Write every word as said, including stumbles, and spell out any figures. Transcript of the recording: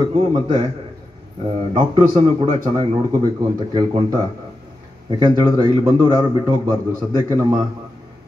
ಮತ್ತು ಡಾಕ್ಟರ್ಸನ್ನು ಕೂಡ ಚೆನ್ನಾಗಿ ನೋಡ್ಕೋಬೇಕು ಅಂತ ಕೇಳ್ಕೊತ, ಯಾಕೆಂತ ಹೇಳಿದ್ರೆ ಇಲ್ಲಿ ಬಂದವರು ಯಾರು ಬಿಟ್ಟು ಹೋಗಬಾರ್ದು. ಸದ್ಯಕ್ಕೆ ನಮ್ಮ.